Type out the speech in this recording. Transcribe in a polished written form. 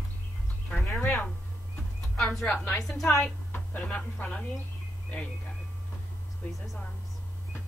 Turn it around. Arms are out nice and tight. Put them out in front of you. There you go. Squeeze those arms.